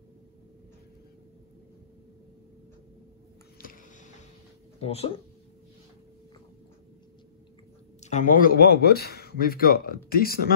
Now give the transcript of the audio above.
Awesome. And while we've got the Wyldwood, we've got a decent amount.